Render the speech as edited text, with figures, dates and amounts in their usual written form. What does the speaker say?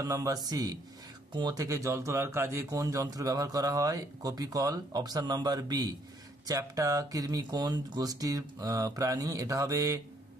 Number C. কুয়ো থেকে জল তোলার কাজে কোন যন্ত্র ব্যবহার করা হয়? কপিকল, option number B. চ্যাপ্টা কৃমি কোন গোষ্ঠীর প্রাণী? এটা হবে